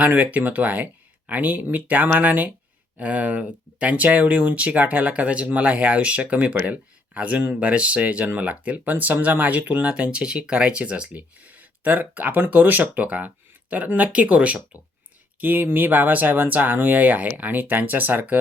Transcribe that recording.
महान व्यक्तिमत्व आहे आणि मी त्या मानाने त्यांच्या एवढी उंची गाठायला कदाचित मला हे आयुष्य कमी पडेल, अजून बरेचसे जन्म लागतील. पण समजा माझी तुलना त्यांच्याशी करायचीच असली तर आपण करू शकतो का? तर नक्की करू शकतो, की मी बाबासाहेबांचा अनुयायी आहे आणि त्यांच्यासारखं.